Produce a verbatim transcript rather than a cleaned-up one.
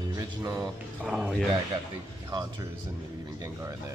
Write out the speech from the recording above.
The original. Oh, yeah. Got, got big Haunters and maybe even Gengar in there.